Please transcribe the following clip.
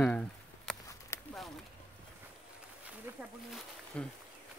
Vamos. Mire, Chapulín.